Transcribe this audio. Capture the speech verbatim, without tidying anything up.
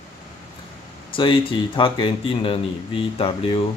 这一题它给定了你 V W。